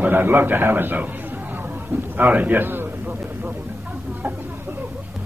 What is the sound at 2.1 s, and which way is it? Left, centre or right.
Speech, right.